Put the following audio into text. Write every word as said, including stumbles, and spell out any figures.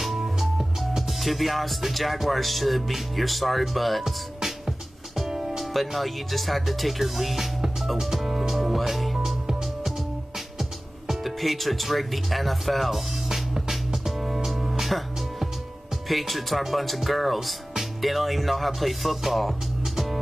To be honest, the Jaguars should beat your sorry butts. But no, you just had to take your lead away. The Patriots rigged the N F L. Huh. Patriots are a bunch of girls. They don't even know how to play football.